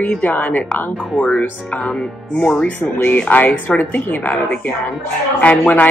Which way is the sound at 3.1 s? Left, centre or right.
Left.